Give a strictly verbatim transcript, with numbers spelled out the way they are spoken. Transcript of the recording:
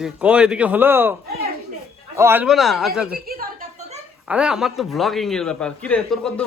কই এদিকে হলো? ও আসবো না? আচ্ছা আচ্ছা। আরে আমার তো ব্লগিং এর ব্যাপার। কি রে তোর কত?